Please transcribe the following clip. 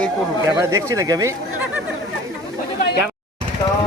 Camera দেখছি নাকি আমি?